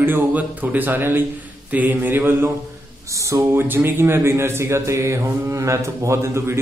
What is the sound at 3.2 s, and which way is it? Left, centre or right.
Speech, right.